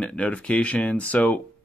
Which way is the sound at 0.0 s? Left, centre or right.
Left.